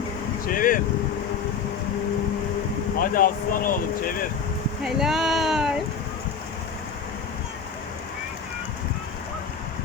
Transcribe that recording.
Çevir. Hadi aslan oğlum, çevir. Helal.